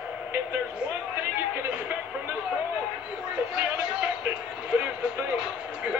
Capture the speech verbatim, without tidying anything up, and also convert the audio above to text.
If there's one thing you can expect from this brawl, it's the unexpected. But here's the thing. You